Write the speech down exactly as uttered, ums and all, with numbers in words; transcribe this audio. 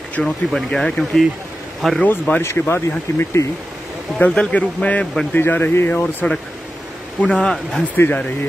चुनौती बन गया है, क्योंकि हर रोज़ बारिश के बाद यहाँ की मिट्टी दलदल के रूप में बनती जा रही है और सड़क पुनः धंसती जा रही है।